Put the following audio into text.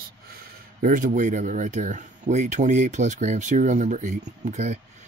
There's the weight of it right there. Weight 28 plus grams, serial number 8, okay?